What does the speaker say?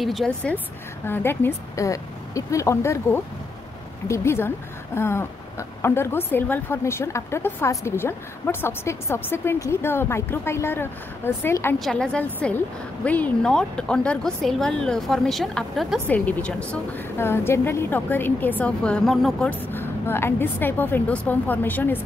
Individual cells, that means it will undergo division, undergo cell wall formation after the first division, but subsequently the micropylar cell and chalazal cell will not undergo cell wall formation after the cell division. So generally it occur in case of monocots, and this type of endosperm formation is